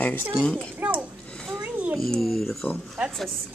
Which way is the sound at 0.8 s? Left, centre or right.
Right.